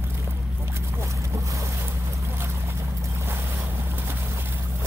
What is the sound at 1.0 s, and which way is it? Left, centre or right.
Boat, right.